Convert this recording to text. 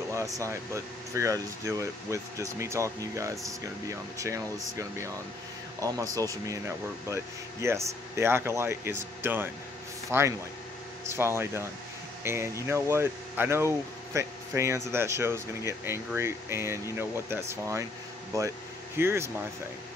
Last night, but figured I'd just do it with just me talking to you guys. This is going to be on the channel. This is going to be on all my social media network. But yes, The Acolyte is done. Finally. It's finally done. And you know what? I know fans of that show is going to get angry, and you know what? That's fine. But here's my thing.